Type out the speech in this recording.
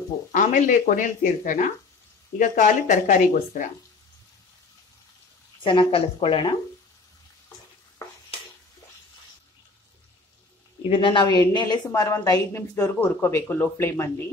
ಉಪ್ಪು ಆಮೇಲೆ ಕೊನೆಯಲ್ಲಿ ಸೇರಿಸೋಣ. ಈಗ ಖಾಲಿ ತರಕಾರಿಗೋಸ್ಕರ ಚೆನ್ನಾಗಿ ಕಲಿಸ್ಕೊಳ್ಳೋಣ. ಇದನ್ನ ನಾವು ಎಣ್ಣೆಯಲ್ಲೇ ಸುಮಾರು ಒಂದು 5 ನಿಮಿಷದವರೆಗೂ ಹುರ್ಕೋಬೇಕು ಲೋ ಫ್ಲೇಮಲ್ಲಿ.